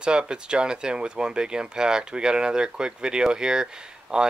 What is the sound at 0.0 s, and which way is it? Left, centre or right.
Speech, centre.